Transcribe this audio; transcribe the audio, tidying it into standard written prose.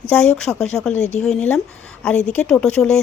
যাই হোক, সকাল সকাল রেডি হয়ে নিলাম। আর এদিকে টোটো চলে।